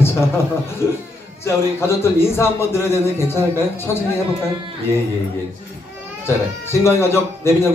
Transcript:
자, 우리 가족들 인사 한번 드려야 되는데 괜찮을까요? 천천히 해볼까요? 예. 자, 네. 신광희 가족 내빈.